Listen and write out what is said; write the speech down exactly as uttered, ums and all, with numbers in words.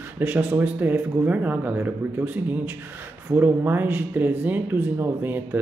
Deixar só o S T F governar, galera, porque é o seguinte, foram mais de trezentos e noventa.